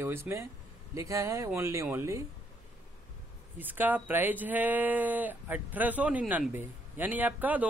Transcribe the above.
हो, इसमें लिखा है ओनली ओनली। इसका प्राइस है 1899, यानी आपका।